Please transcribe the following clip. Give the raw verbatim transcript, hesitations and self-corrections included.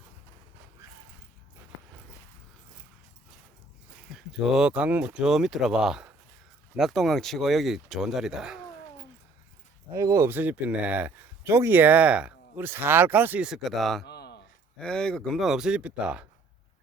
저 강, 저 밑으로 봐. 낙동강 치고 여기 좋은 자리다. 아이고, 없어질 뻔네. 저기에 우리 살 갈 수 있었거든. 에이고, 금방 없어질 뻔다.